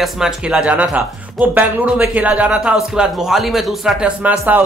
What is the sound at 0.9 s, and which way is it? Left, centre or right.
A man's voice, right.